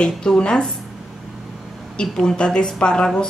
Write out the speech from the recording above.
Aceitunas y puntas de espárragos.